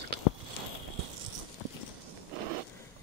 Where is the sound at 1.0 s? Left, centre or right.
Right.